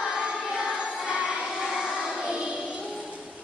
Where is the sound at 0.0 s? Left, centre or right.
Centre.